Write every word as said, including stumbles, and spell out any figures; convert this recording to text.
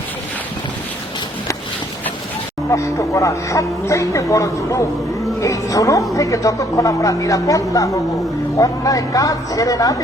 নষ্ট করা সবচাইতে বড় জুলুম। এই জুলুম থেকে যতক্ষণ আমরা নিরাপদ না হব, অন্যায় কাজ ছেড়ে না।